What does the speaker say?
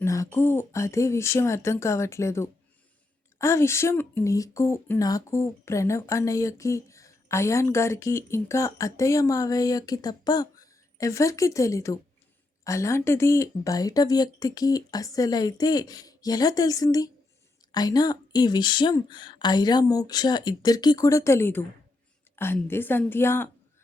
నాకు అదే విషయం అర్థం కావట్లేదు. ఆ విషయం నీకు, నాకు, ప్రణవ్ అన్నయ్యకి, అయాన్ గారికి, ఇంకా అత్తయ్య మావయ్యకి తప్ప ఎవ్వరికీ తెలీదు. అలాంటిది బయట వ్యక్తికి అస్సలైతే ఎలా తెలిసింది? అయినా ఈ విషయం ఐరా, మోక్ష ఇద్దరికీ కూడా తెలీదు అంది సంధ్య.